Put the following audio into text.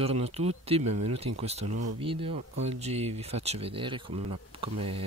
Buongiorno a tutti, benvenuti in questo nuovo video. Oggi vi faccio vedere come